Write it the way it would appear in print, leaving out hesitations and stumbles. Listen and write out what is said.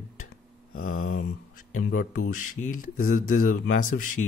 M.2 shield. There's a massive shield.